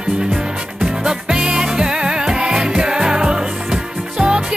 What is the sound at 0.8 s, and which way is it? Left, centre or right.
Music, centre.